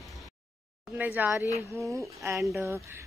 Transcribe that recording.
मैं जा रही हूँ एंड।